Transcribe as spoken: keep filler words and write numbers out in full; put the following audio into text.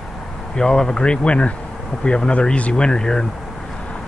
You all have a great winter. Hope we have another easy winter here and